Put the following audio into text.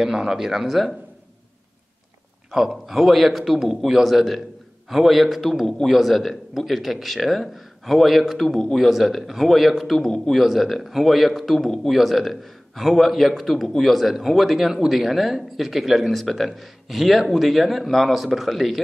Ma'no beramiz. Xo'p, huwa yaktubu, u yozadi. Huwa yaktubu, u yozadi. Bu erkak kishi. Huwa yaktubu, u yozadi. Huwa yaktubu, u yozadi. Huwa yaktubu, u yozadi. Huwa yaktubu, u yozadi. Huwa degan u degani erkaklarga nisbatan. Hiya u degani ma'nosi bir xil, lekin.